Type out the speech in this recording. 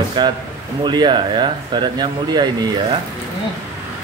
Dekat Mulia ya, baratnya Mulia ini ya.